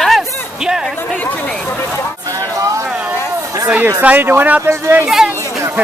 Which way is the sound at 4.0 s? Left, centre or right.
Right.